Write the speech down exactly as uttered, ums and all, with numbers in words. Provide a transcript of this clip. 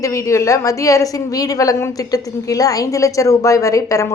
இந்த வீடியோவில் மத்திய அரசின் வீடு வழங்கும் திட்டத்தின் கீழே ஐந்து லட்சம் ரூபாய் வரை பெற.